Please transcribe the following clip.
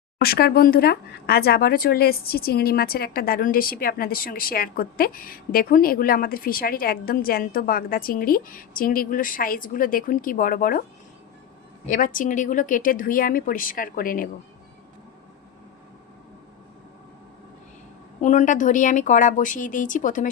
নমস্কার বন্ধুরা, আজ আবারও চলে এসেছি চিংড়ি মাছের একটা দারুণ রেসিপি আপনাদের সঙ্গে শেয়ার করতে। দেখুন, এগুলো আমাদের ফিশারির একদম জ্যান্ত বাগদা চিংড়ি। চিংড়িগুলোর সাইজগুলো দেখুন কি বড় বড়। এবার চিংড়িগুলো কেটে ধুয়ে আমি পরিষ্কার করে নেব। উনুনটা ধরিয়ে আমি কড়া বসিয়ে দিয়েছি। প্রথমে